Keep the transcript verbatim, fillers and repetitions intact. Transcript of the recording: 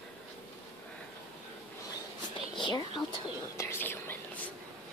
Stay here, I'll tell you if there's humans.